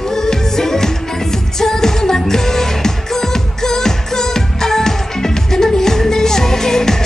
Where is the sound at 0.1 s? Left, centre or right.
Centre.